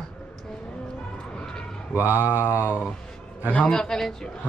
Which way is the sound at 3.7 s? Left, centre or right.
Centre.